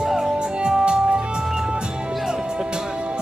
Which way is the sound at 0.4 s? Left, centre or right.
Right.